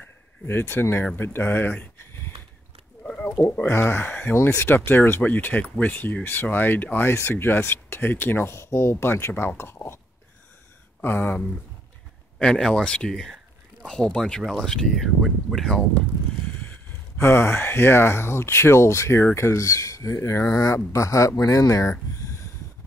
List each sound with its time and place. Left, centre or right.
0.0 s a sound: left
1.1 s speech: left
3.0 s a sound: centre
3.6 s speech: left
4.3 s speech: left
9.3 s speech: centre
9.6 s speech: left
11.0 s speech: left
12.4 s speech: centre
17.2 s speech: left